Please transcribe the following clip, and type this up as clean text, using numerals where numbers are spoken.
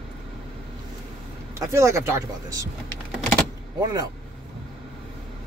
I feel like I've talked about this. I want to know.